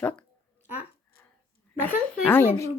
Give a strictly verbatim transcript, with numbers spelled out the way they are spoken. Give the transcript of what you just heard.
Bak. Ha. Bakın su Aa, yemiş. içmedim.